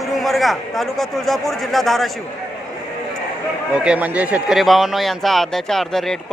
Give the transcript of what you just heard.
उमरगा, तालुका तुळजापूर, जिल्हा धाराशिव. ओके, म्हणजे शेतकरी भावांनो, यांचा अर्ध्याच्या अर्धा रेट.